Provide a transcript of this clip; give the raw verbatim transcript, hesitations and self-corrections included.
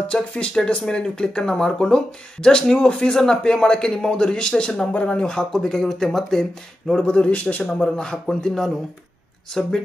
Check fees status ಮೇಲೆ ನೀವು ಕ್ಲಿಕ್ಕನ್ನು ಮಾಡಿಕೊಂಡು ಜಸ್ಟ್ ನೀವು ಫೀಸನ್ನು ಪೇ ಮಾಡೋಕ್ಕೆ ನಿಮ್ಮ ಒಂದು ರಿಜಿಸ್ಟ್ರೇಷನ್ ನಂಬರನ್ನು ನೀವು ಹಾಕೋಬೇಕಾಗಿರುತ್ತೆ. ಮತ್ತೆ ನೋಡ್ಬೋದು, ರಿಜಿಸ್ಟ್ರೇಷನ್ ನಂಬರನ್ನು ಹಾಕ್ಕೊಂತೀನಿ ನಾನು. ಸಬ್ಮಿಟ್.